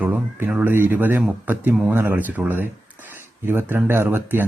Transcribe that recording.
പിന്നുള്ളത് 20 33 കളിച്ചിട്ടുള്ളത്. 22 65.